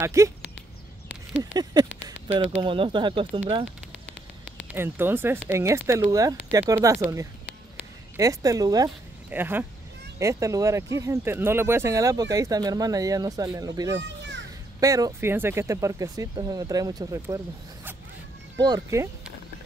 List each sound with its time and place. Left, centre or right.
0.0 s speech: centre
1.6 s speech: centre
4.7 s speech: centre
8.2 s speech: centre
14.0 s children playing: right
14.8 s speech: centre
18.6 s speech: centre